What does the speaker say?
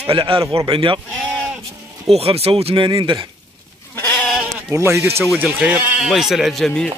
على 1485 درهم. والله يدير تأويل ديال الخير، الله يسهل على الجميع.